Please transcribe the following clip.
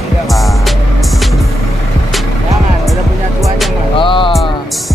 Nah. Jangan, udah punya tuannya, Mas. Oh.